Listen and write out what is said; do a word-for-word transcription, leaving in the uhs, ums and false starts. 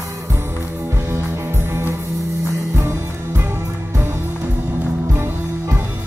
(no speech)